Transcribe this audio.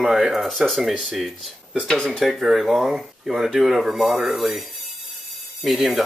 My sesame seeds. This doesn't take very long. You want to do it over moderately medium to